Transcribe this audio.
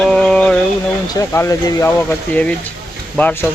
એવું ને એવું છે, કાલે જેવી આવક હતી એવી જ 1200.